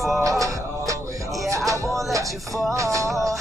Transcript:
Fall. Yeah, I won't let you fall.